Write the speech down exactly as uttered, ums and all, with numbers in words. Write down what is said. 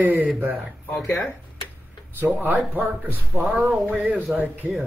Back. Okay. So I park as far away as I can.